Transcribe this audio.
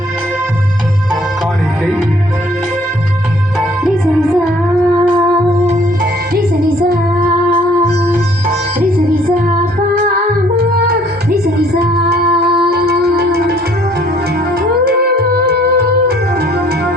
காணிக்கை. ரிச Risa ரிச Risa ரிச Risa பா மா ரிச ரிசா.